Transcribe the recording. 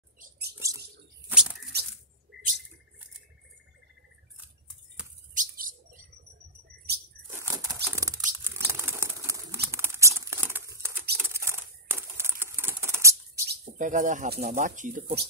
Vou pegar rápido na batida, pô.